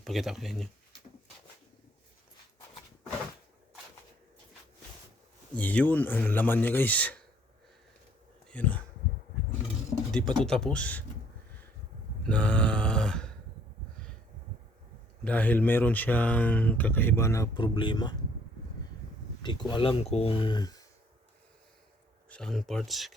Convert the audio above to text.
Pakita ko sa inyo. Yun ang laman niya, guys. Yun o. Hindi pa to tapos na dahil meron siyang kakaiba na problema. Di ko alam kung saang parts.